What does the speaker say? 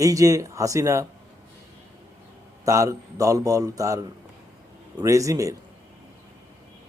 এই যে হাসিনা তার দলবল, তার রেজিমের।